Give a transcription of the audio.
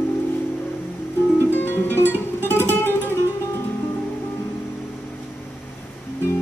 (no speech)